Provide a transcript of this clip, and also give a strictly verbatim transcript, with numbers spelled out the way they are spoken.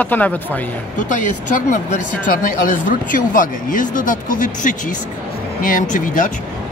To nawet fajnie. Tutaj jest czarna w wersji czarnej, ale zwróćcie uwagę, jest dodatkowy przycisk, nie wiem, czy widać.